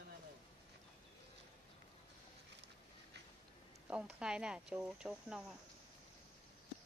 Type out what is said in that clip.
តងថ្ងៃណាចូលក្នុង។